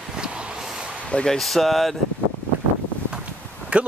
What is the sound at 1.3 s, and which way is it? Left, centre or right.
Speech, centre.